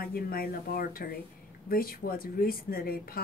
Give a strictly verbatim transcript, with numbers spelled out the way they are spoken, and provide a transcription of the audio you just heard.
In my laboratory, which was recently published.